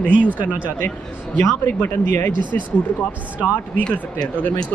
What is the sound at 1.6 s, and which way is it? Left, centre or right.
Speech, left.